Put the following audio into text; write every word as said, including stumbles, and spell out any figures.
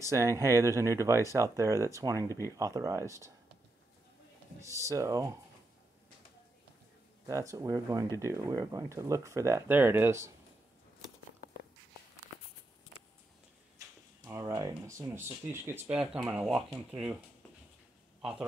Saying, hey, there's a new device out there that's wanting to be authorized. So that's what we're going to do. We are going to look for that. There it is. All right, as soon as Satish gets back, I'm gonna walk him through authorizing.